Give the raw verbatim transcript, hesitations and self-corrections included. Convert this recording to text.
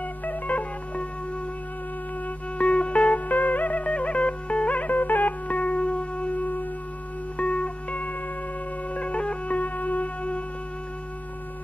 (no speech)